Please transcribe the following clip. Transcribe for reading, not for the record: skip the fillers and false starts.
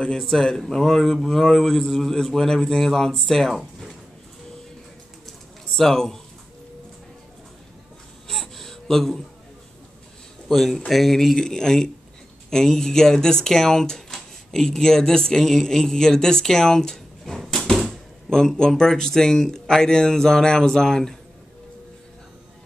Like I said, Memorial Week is when everything is on sale. So look, and you can get a discount. And you can get a discount when purchasing items on Amazon.